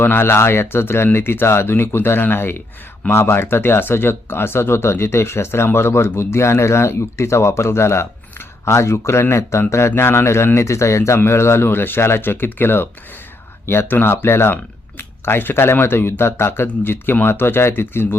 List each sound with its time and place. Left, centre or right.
0.0 s speech: left